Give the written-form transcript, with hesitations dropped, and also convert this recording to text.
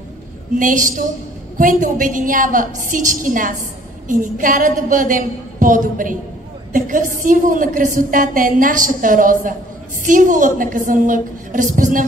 Нещо, което обединява всички нас и ни кара да бъдем по-добри. Такъв символ на красотата е нашата роза, символът на Казанлък, разпознаваем.